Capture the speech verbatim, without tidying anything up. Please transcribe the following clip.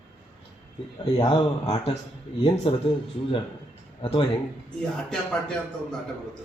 ಯಾವ ಆಟ ಏನು ಸರ್ ಅದು? ಜೂಜಾಟ ಅಥವಾ ಹೆಂಗೆ? ಈ ಆಟ್ಯ ಪಾಟ್ಯ ಅಂತ ಒಂದು ಆಟ ಬರುತ್ತೆ.